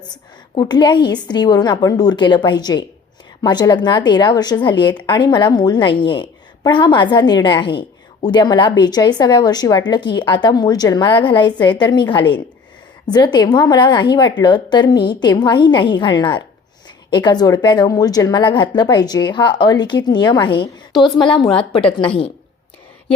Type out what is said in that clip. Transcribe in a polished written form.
कुठल्याही स्त्रीवरून आपण दूर केलं पाहिजे. माझ्या लग्नाला 13 वर्ष झाली आहेत आणि मला मूल नाही आहे, पण हा माझा निर्णय आहे. उद्या मला 42व्या वर्षी वाटलं की आता मूल जन्माला घालायचं आहे तर मी घालेन. जर तेव्हा मला नाही वाटलं तर मी तेव्हाही नाही घालणार. एका जोडप्यानं मूल जन्माला घातलं पाहिजे हा अलिखित नियम आहे, तोच मला मुळात पटत नाही.